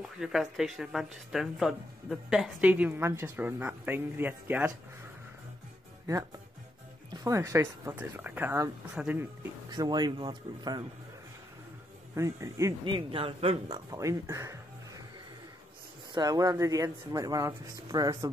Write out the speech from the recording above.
The presentation in Manchester and got the best stadium in Manchester on that thing, the Etihad. Yep. I thought I'd show you some footage, but I can't, because I didn't, because I wasn't even allowed to bring phone. You didn't have a phone at that point. So when I did the editing later on, I'll just throw some.